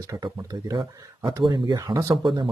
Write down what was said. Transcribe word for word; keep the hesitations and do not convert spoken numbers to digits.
Startup ಮಾಡ್ತಾ ಇದ್ದೀರಾ, ಅಥವಾ ನಿಮಗೆ ಹಣ ಸಂಪಾದನೆ.